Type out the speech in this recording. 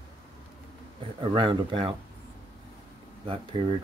Around about that period.